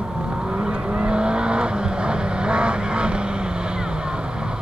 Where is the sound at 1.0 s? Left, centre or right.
Right.